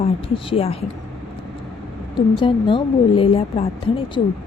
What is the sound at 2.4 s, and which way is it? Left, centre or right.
A woman's voice, centre.